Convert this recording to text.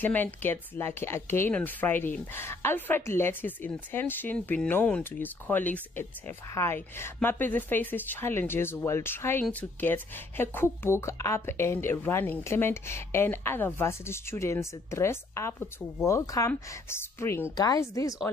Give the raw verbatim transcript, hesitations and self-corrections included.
Clement gets lucky again on Friday. Alfred let his intention be known to his colleagues at T F High. Mapitsi faces challenges while trying to get her cookbook up and running. Clement and other varsity students dress up to welcome spring. Guys, these all.